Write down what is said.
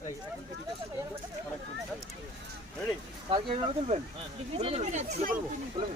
Ready? Sir কি এইভাবে তুলবেন?